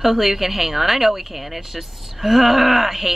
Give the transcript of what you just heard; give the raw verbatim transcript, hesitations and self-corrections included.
Hopefully we can hang on. I know we can. It's just, ugh, I hate